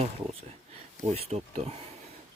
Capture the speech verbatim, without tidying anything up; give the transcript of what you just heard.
Загрози. Ось, тобто.